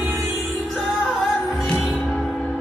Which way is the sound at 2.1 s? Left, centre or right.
Centre.